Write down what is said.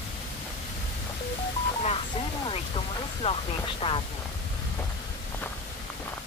Nach Süden Richtung Wieslochweg starten.